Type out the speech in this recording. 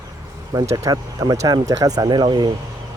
มันจะคัดธรรมชาติมันจะคัดสรรให้เราเอง